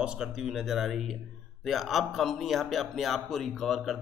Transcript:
Loss करती हुई नजर आ रही है। तो अब कंपनी यहाँ पे अपने आप को रिकवर कर।